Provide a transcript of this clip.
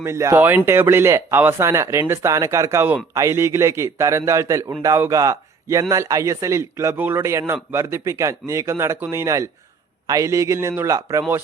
Point ടേബിളിലെ അവസാന 2 സ്ഥാനക്കാർക്കാവും I ലീഗിലേക്ക് തരംതാഴ്ത്തൽ ഉണ്ടാവുക. എന്നാൽ ISLൽ ക്ലബ്ബുകളുടെ എണ്ണം വർദ്ധിപ്പിക്കാൻ നീക്കം നടക്കുന്നതിനാൽ ഐ ലീഗിൽ നിന്നുള്ള പ്രമോഷൻ.